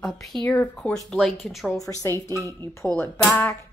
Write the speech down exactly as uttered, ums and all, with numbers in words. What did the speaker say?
Up here, of course, blade control for safety. You pull it back.